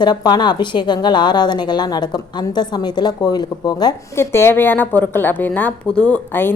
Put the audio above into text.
சிறப்பான அபிஷேகங்கள், ஆராதனைகள்லாம் நடக்கும். அந்த சமயத்தில் கோவிலுக்கு போங்க. இதுக்கு தேவையான பொருட்கள் அப்படின்னா புது 5.